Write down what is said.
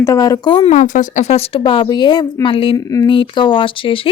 అంతవరకు మా ఫస్ట్ బాబుయే మళ్ళీ నీట్గా వాష్ చేసి.